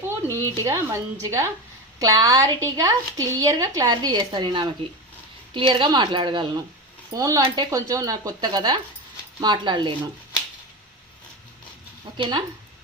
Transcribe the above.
నీట్గా మంచిగా క్లారిటీగా క్లియర్గా క్లారిటీ చేస్తాను నేను ఆమెకి, క్లియర్గా మాట్లాడగలను. ఫోన్లో అంటే కొంచెం నాకు కొత్త కదా, మాట్లాడలేను. ఓకేనా?